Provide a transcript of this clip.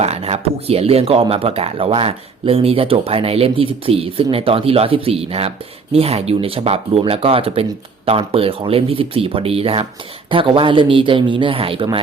นะครับผู้เขียนเรื่องก็ออกมาประกาศแล้วว่าเรื่องนี้จะจบภายในเล่มที่ 14 ซึ่งในตอนที่ 114 นะครับนี่หากอยู่ในฉบับรวมแล้วก็จะเป็นตอนเปิดของเล่มที่ 14 พอดีนะครับถ้ากับว่าเรื่องนี้จะมีเนื้อหาประมาณ